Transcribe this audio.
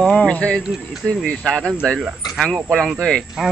Minsan ito hindi sa akin dahil hango ko lang to eh.